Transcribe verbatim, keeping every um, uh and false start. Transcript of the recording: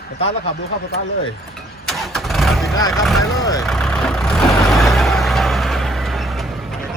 สตาร์ทแล้วขับดูครับสตาร์ทเลย ติดได้ครับไปเลย